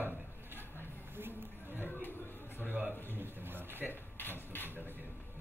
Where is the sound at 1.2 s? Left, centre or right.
Right.